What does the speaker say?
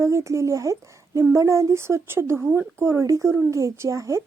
घेतलेली आहेत. लिंबांना आधी स्वच्छ धुवून कोरडी करून घ्यायची आहेत.